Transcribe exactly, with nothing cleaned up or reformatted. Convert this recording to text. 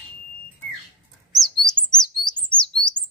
(no speech)